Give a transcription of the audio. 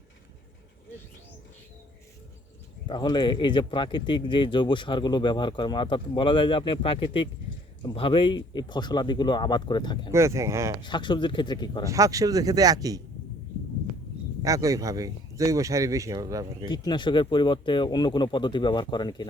তাহলে এই যে প্রাকৃতিক যে জৈব সারগুলো ব্যবহার করেন, অর্থাৎ বলা যায় যে আপনি প্রাকৃতিকভাবেই এই ফসলাদিগুলো আবাদ করে থাকেন। করে থাকি, হ্যাঁ। শাকসবজির ক্ষেত্রে কি করেন? শাক সবজির ক্ষেত্রে একইভাবে জৈব সারই বেশি ব্যবহার করি। কীটনাশকের পরিবর্তে অন্য কোনো পদ্ধতি ব্যবহার করেন কিনা?